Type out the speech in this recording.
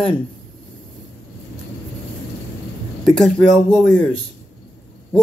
Because we are warriors.